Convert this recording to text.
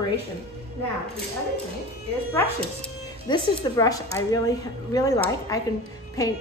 Now, the other thing is brushes. This is the brush I really, really like. I can paint.